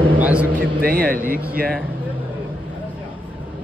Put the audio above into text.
Mas o que tem ali que é.